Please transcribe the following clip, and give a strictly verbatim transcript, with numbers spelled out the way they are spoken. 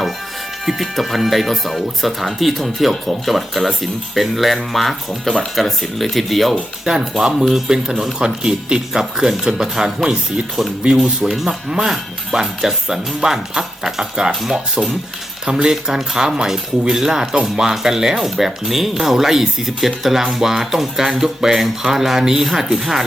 พิพิธภัณฑ์ไดโนเสาร์สถานที่ท่องเที่ยวของจังหวัดกาฬสินธุ์เป็นแลนด์มาร์คของจังหวัดกาฬสินธุ์เลยทีเดียว ด้านขวามือเป็นถนนคอนกรีตติดกับเขื่อนชลประทานห้วยสีทนวิวสวยมากๆ บ้านจัดสรรบ้านพักตากอากาศเหมาะสมทำเลการค้าใหม่พูลวิลล่าต้องมากันแล้วแบบนี้เก้าไร่สี่สิบเจ็ด ตารางวาต้องการยกแปลงพารานี้ ห้าจุดห้า